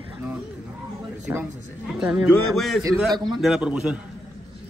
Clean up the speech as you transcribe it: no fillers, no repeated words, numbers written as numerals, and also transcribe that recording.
No, no, pero sí vamos a hacer. Yo voy a disfrutar de la promoción.